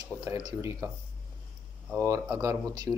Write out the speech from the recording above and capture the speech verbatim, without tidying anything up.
होता है थ्योरी का, और अगर वो थ्योरी।